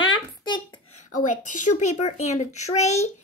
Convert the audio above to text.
Matchstick, a wet tissue paper, and a tray.